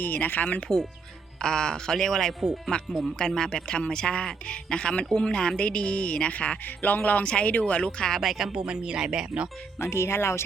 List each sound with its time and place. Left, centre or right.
0.0 s speech: left
0.6 s speech: centre
8.1 s speech: centre
8.5 s speech: centre
9.7 s speech: left